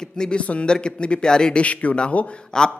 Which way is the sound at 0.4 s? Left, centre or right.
Left.